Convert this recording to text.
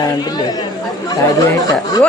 കണ്ടില്ലേ, കാര്യമായിട്ടാ.